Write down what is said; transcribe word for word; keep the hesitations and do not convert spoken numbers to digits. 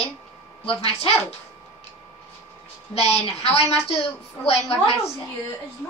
With myself. Then how I must win with myself. One of you is not.